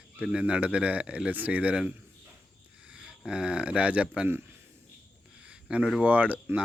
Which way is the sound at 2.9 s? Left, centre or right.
Centre.